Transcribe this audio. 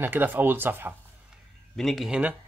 إحنا كده في أول صفحة، بنيجي هنا.